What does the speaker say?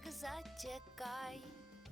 Зачекай.